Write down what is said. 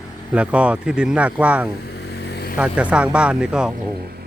แล้วก็ที่ดินหน้ากว้าง ถ้าจะสร้างบ้านนี่ก็โอ้โห